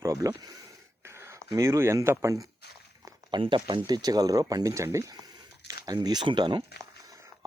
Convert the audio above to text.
Problem. మీరు ఎంత పంట పండించగలరో పండించండి, అని తీసుకుంటాను.